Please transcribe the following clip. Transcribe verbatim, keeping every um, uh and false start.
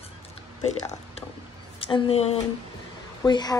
But yeah, don't. And then we have